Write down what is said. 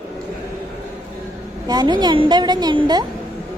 ഞാനും ഞണ്ട് എവിടെ? ഞണ്ട്.